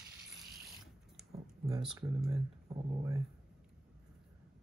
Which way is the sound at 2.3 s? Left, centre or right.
Centre.